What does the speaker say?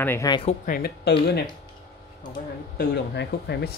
Này hai khúc 2m4 anh em, không phải 2m4 đâu, hai khúc 2m6.